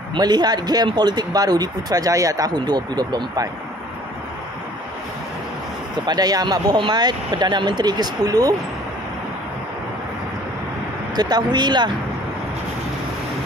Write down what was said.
Melihat game politik baru di Putrajaya tahun 2024. Kepada Yang Amat Berhormat Perdana Menteri ke-10, ketahuilah.